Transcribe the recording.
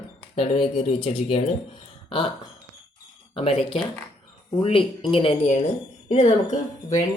നടുവേ കീറി വെച്ചിട്ടിരിക്കുകയാണ്. ആ അമരയ്ക്ക, ഉള്ളി ഇങ്ങനെ തന്നെയാണ്. ഇനി നമുക്ക് വെണ്ണ.